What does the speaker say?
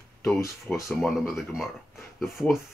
Those four simanim of the Gemara. The fourth